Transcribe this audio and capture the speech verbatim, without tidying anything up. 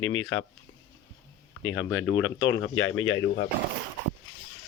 นิมิตครับ นี่ครับเพื่อนดูลำต้นครับใหญ่ไม่ใหญ่ดูครับ